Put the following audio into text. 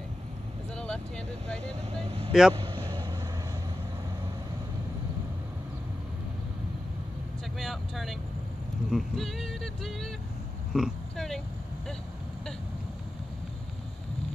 Is it a left-handed, right-handed thing? Yep. Check me out, I'm turning. Do, do, do. Turning.